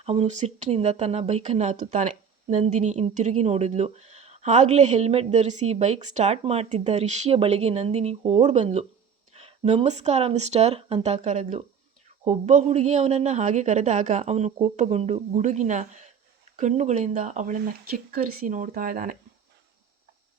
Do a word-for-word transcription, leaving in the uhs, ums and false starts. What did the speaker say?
ಅವನು ಸಿಟ್ಟಿನಿಂದ ತನ್ನ ಬೈಕನ್ನು ಹತ್ತುತ್ತಾನೆ. ನಂದಿನಿ ಹಿಂತಿರುಗಿ ನೋಡಿದ್ಲು. ಆಗಲೇ ಹೆಲ್ಮೆಟ್ ಧರಿಸಿ ಬೈಕ್ ಸ್ಟಾರ್ಟ್ ಮಾಡ್ತಿದ್ದ ರಿಷಿಯ ಬಳಿಗೆ ನಂದಿನಿ ಓಡ್ ಬಂದ್ಲು. ನಮಸ್ಕಾರ ಮಿಸ್ಟರ್ ಅಂತ ಕರೆದ್ಲು. ಒಬ್ಬ ಹುಡುಗಿ ಅವನನ್ನು ಹಾಗೆ ಕರೆದಾಗ ಅವನು ಕೋಪಗೊಂಡು ಗುಡುಗಿನ ಕಣ್ಣುಗಳಿಂದ ಅವಳನ್ನು ಕೆಕ್ಕರಿಸಿ ನೋಡ್ತಾ ಇದ್ದಾನೆ.